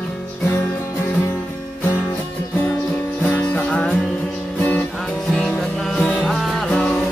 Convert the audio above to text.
Subalit nasaan ang sikat ng araw?